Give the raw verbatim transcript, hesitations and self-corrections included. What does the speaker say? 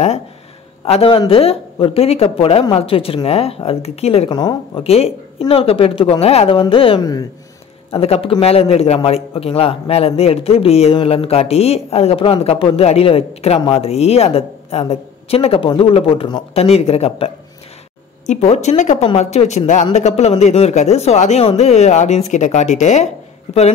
அதை வந்து ஒரு பெரிய கப்போட மறைச்சி வச்சுருங்க, அதுக்கு கீழே இருக்கணும். ஓகே, இன்னொரு கப் எடுத்துக்கோங்க. அதை வந்து அந்த கப்புக்கு மேலேருந்து எடுக்கிற மாதிரி, ஓகேங்களா? மேலேருந்து எடுத்து இப்படி எதுவும் இல்லைன்னு காட்டி அதுக்கப்புறம் அந்த கப்பை வந்து அடியில் வைக்கிற மாதிரி அந்த அந்த சின்ன கப்பை வந்து உள்ளே போட்டுருணும், தண்ணி இருக்கிற கப்பை. இப்போது சின்ன கப்பை மறைச்சி வச்சுருந்தா அந்த கப்பில் வந்து எதுவும் இருக்காது. ஸோ அதையும் வந்து ஆடியன்ஸ் கிட்ட காட்டிட்டு இப்போ.